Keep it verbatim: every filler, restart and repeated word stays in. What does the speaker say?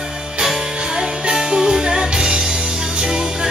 还能不能唱出？